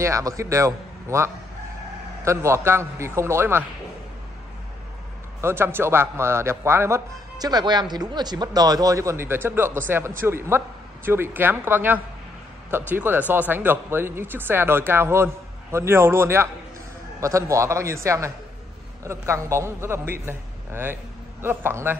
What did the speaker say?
Nhẹ và khít đều, đúng không ạ? Thân vỏ căng vì không lỗi mà. Hơn trăm triệu bạc mà đẹp quá đấy mất. Chiếc này của em thì đúng là chỉ mất đời thôi, chứ còn thì về chất lượng của xe vẫn chưa bị mất, chưa bị kém các bác nhá. Thậm chí có thể so sánh được với những chiếc xe đời cao hơn, hơn nhiều luôn đấy ạ. Và thân vỏ các bác nhìn xem này, rất là căng bóng, rất là mịn này. Đấy, rất là phẳng này.